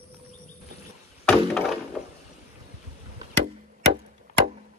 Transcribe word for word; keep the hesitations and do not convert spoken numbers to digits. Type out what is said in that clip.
(no speech)